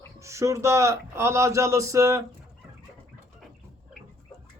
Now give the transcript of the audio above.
Şurada alacalısı.